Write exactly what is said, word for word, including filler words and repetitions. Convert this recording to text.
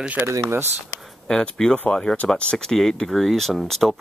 Finished editing this, and it's beautiful out here. It's about sixty-eight degrees and still